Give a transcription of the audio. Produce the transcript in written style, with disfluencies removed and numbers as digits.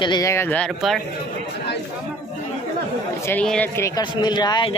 चले जाएगा घर पर। चलिए इधर क्रैकर्स मिल रहा है।